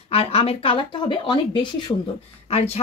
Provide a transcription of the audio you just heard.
আর আমের কালারটা হবে অনেক বেশি সুন্দর। আর